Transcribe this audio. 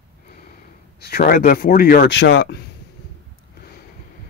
Let's try the 40-yard shot.